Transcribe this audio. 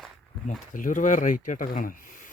മൊത്തത്തിലൊരു വെറൈറ്റി ആയിട്ടാണ് കാണാൻ.